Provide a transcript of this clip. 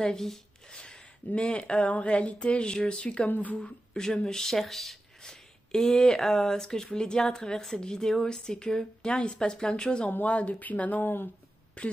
Avis. Mais en réalité, je suis comme vous, je me cherche. Et ce que je voulais dire à travers cette vidéo, c'est que bien, il se passe plein de choses en moi depuis maintenant.